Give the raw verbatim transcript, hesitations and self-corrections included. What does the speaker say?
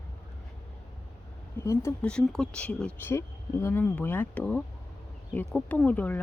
이건 또 무슨 꽃이, 그치? 이거는 뭐야 또? 이 꽃봉오리 올라.